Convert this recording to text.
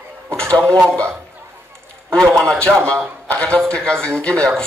Tutamuomba huyo mwanachama akatafute kazi nyingine ya.